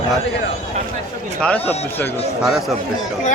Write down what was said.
2450। 2450।